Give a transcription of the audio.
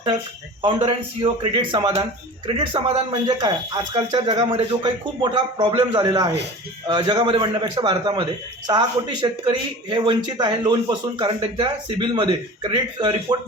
Founder and CEO, Credit Samadhan. Credit समाधान म्हणजे काय? आजकालच्या जगामध्ये जो काही खूप मोठा प्रॉब्लेम झालेला आहे, जगामध्ये म्हणण्यापेक्षा भारतामध्ये 6 कोटी शेतकरी हे वंचित आहे लोनपासून, कारण त्यांच्या सिबिलमध्ये क्रेडिट रिपोर्ट.